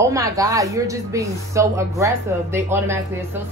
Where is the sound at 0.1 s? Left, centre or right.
Centre.